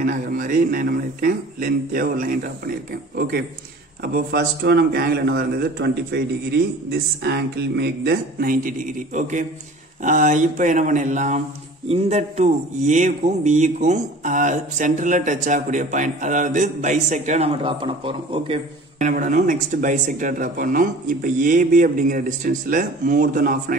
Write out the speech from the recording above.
ஆகிற மாதிரி நான் என்ன பண்ணியிருக்கேன், லென்த்தியாக ஒரு லைன் ட்ரா பண்ணியிருக்கேன். ஓகே, அப்போ ஃபர்ஸ்ட் ஒன் நமக்கு ஆங்கிள் என்ன இருந்தது, 25 degree. This angle make the 90 degree. Okay, இப்போ என்ன பண்ணிடலாம், இந்த டூ ஏக்கும் பிக்கும் சென்டரில் டச் ஆகக்கூடிய பாயிண்ட், அதாவது பைசெக்டர் நம்ம ட்ரா பண்ண போகிறோம். ஓகே, என்ன பண்ணணும், next bisector draw பண்ணணும். இப்போ ஏபி அப்படிங்கிற டிஸ்டன்ஸில் மோர் தென் ஆஃப்.